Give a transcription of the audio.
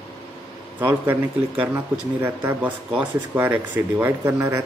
Solve करने के लिए करना कुछ नहीं रहता है, बस cos square x से डिवाइड करना रहता।